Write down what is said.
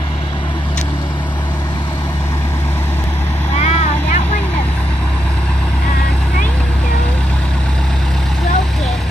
Wow, that one looks kind of broken.